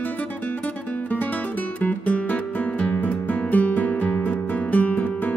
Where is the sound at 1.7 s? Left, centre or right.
Left.